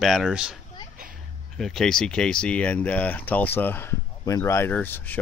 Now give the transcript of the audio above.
Banners, KCKC and Tulsa Wind Riders.